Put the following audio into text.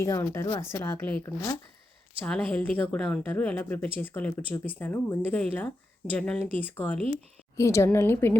ఉంటారు, అస్సలు ఆకలి వేయకుండా చాలా హెల్తీగా కూడా ఉంటారు. ఎలా ప్రిపేర్ చేసుకోవాలో ఇప్పుడు చూపిస్తాను. ముందుగా ఇలా జొన్నల్ని తీసుకోవాలి. ఈ జొన్నల్ని పిండి.